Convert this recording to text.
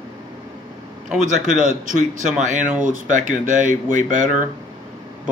I wish I could treat some of my animals back in the day way better.